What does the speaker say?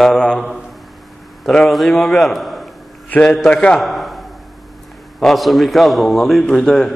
Трябва да има вяра, че е така. Аз съм ви казвал, нали, дойде.